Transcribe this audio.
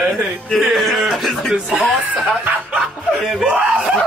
Here.